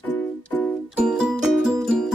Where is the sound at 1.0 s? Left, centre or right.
Centre.